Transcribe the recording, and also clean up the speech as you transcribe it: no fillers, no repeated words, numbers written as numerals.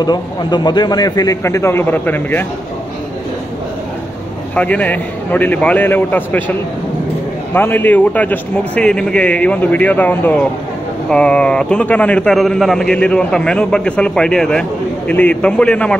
ಒಂದು ಮದುವೆ ಮನೆಯ ಫೀಲಿಂಗ್ ಖಂಡಿತವಾಗ್ಲೂ ಬರುತ್ತೆ ನಿಮಗೆ. ಹಾಗೆಯೇ ನೋಡಿ ಇಲ್ಲಿ ಬಾಳೆ ಎಲೆ ಊಟ ಸ್ಪೆಷಲ್. ನಾನು ಇಲ್ಲಿ ಊಟ ಜಸ್ಟ್ ಮುಗಿಸಿ ನಿಮಗೆ ಈ ಒಂದು ವಿಡಿಯೋದ ಒಂದು ತುಣುಕನ್ನು ನೀಡ್ತಾ ಇರೋದ್ರಿಂದ ನನಗೆ ಇಲ್ಲಿರುವಂಥ ಮೆನು ಬಗ್ಗೆ ಸ್ವಲ್ಪ ಐಡಿಯಾ ಇದೆ. ಇಲ್ಲಿ ತಂಬುಳಿಯನ್ನು.